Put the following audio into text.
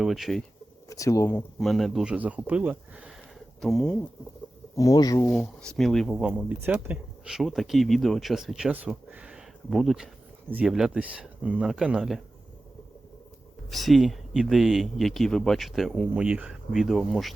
Очей в цілому мене дуже захопила, тому можу сміливо вам обіцяти, що такі відео час від часу будуть з'являтись на каналі. Всі ідеї, які ви бачите у моїх відео, можете